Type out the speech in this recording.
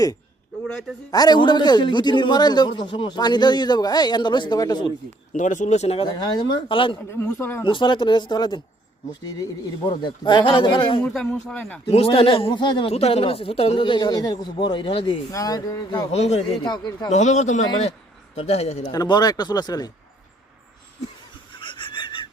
উড়াইতেছি। আরে উড়াবে কে? 2-3 দিন মারাইল তো পানি দিয়ে যাবো। এই এন্দা লইছে তো একটা চুল, এন্দা একটা চুল লইছে না কথা। ফালান মুসলাই তো নেছে, ফালাই দেন। মুসলি এর বড় দেখ। এই, ফালাই দে, ফালাই দে। মুসলাই না। মুস্তা না। মুসা দেবে। তুতার এন্দা লইছে, তুতার এন্দা লইছে। এটা কিছু বড়, এটা হলে দি। না না, হমন করে দি। হমন করতাম না, মানে তোর দেখা যাচ্ছে। কেন বড় একটা চুল আছে খালি।